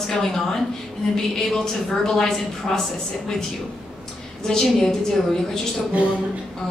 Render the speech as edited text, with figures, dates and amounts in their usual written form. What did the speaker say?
Going on and then be able to verbalize and process it with you. Зачем я это делаю? Я хочу, чтобы он